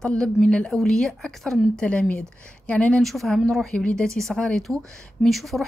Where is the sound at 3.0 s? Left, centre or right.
Centre.